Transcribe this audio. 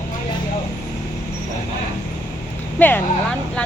แม่นร้าน